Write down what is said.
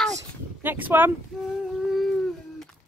Next one.